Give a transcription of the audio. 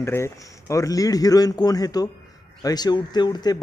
रहे। और lead heroine कौन है? तो ऐसे उठते उठते।